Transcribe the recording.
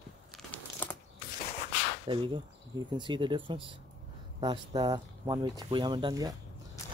There we go. You can see the difference. That's the one which we haven't done yet.